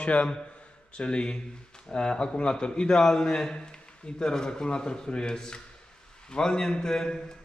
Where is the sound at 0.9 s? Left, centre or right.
Left.